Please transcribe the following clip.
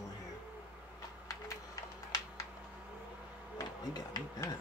Here. Oh, he got me down.